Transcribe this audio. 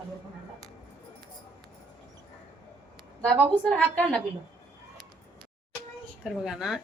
बाबू sir, हात काढ ना पिलो. तर बघा ना.